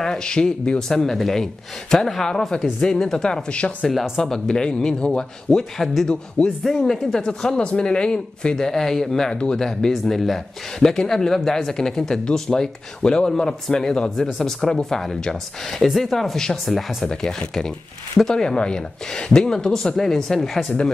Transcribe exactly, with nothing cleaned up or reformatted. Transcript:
شيء بيسمى بالعين. فأنا هعرفك إزاي ان انت تعرف الشخص اللي أصابك بالعين مين هو وتحدده، وازاي انك انت تتخلص من العين في دقائق معدودة بإذن الله. لكن قبل ما ابدا عايزك انك انت تدوس like، ولو أول مرة بتسمعني اضغط زر subscribe وفعل الجرس. إزاي تعرف الشخص اللي حسدك يا أخي الكريم؟ بطريقة معينة. دايما تبص تلاقي الإنسان الحاسد ده.